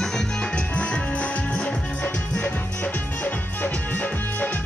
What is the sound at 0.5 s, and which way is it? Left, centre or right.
Music, left.